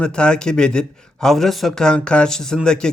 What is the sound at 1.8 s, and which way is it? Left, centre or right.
A man's voice, centre.